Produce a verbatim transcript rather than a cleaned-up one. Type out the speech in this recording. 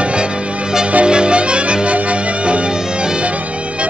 (no speech)